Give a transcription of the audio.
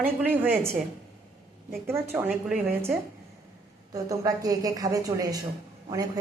অনেকগুলোই হয়েছে, দেখতে পাচ্ছ অনেকগুলোই হয়েছে। তো তোমরা কে কে খাবে চলে এসো, অনেক।